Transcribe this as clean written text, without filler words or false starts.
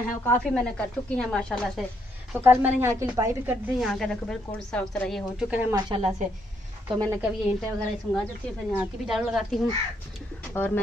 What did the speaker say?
है काफ़ी मैंने कर चुकी हैं माशाल्लाह से। तो कल मैंने यहाँ की लिपाई भी कर दी, यहाँ का देखो बिल्कुल साफ सुथरा ये हो चुका है माशाल्लाह से। तो मैंने कभी ये ईंटें वगैरह सुंगा देती हूँ, फिर यहाँ की भी झाड़ू लगाती हूँ और मैं।